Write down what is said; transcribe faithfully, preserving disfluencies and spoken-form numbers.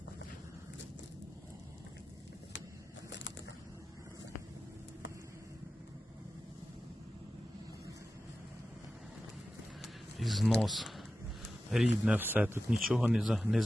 Износ. Рідне все, тут нічого не, за, не.